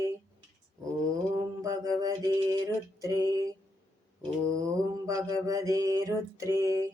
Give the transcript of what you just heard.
ஓம் பகவதே ருத்ரே. ஓம் பகவதே ருத்ரே.